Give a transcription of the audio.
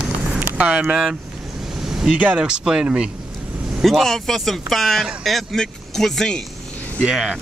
All right, man. You got to explain to me. We're going for some fine ethnic cuisine. Yeah.